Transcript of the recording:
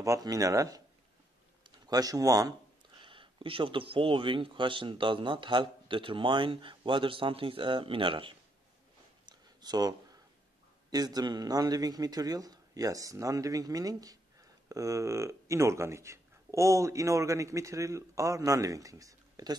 About mineral. Question 1. Which of the following question does not help determine whether something is a mineral? So, is the non-living material? Yes, non-living meaning inorganic. All inorganic material are non-living things. It has